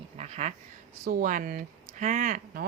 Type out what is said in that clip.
นะคะ ส่วน 5 เนาะ